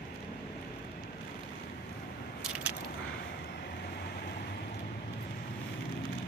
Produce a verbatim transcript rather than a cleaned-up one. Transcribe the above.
(no speech)